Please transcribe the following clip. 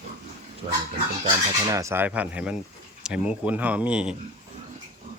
ส่วนนี้ก็เป็นการพัฒนาสายพันธุ์ให้หมูขุนเฮามี